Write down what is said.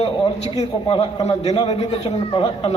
ᱚᱞᱪᱤᱠᱤ ᱠᱚ ᱯᱟᱲᱦᱟᱜ ᱠᱟᱱᱟ, ᱡᱮᱱᱟᱨᱮᱞ ᱮᱰᱩᱠᱮᱥᱚᱱ ᱯᱟᱲᱦᱟᱜ ᱠᱟᱱᱟ᱾